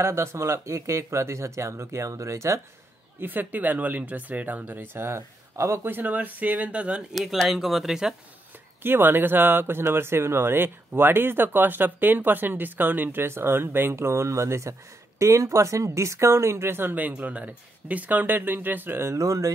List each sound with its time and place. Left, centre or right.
0.0 s speech: right
3.2 s speech: right
4.9 s speech: right
5.9 s speech: right
7.4 s speech: centre
8.8 s speech: right
16.9 s speech: right
19.0 s speech: right